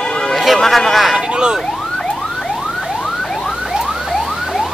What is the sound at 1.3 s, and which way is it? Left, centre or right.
Speech, right.